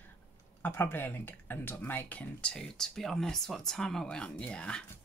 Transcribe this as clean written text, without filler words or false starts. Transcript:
I'll probably only end up making two, to be honest. What time are we on? Yeah.